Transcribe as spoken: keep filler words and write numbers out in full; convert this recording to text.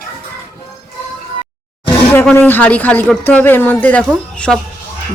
এখন এই হাঁড়ি খালি করতে হবে। এর মধ্যে দেখো সব।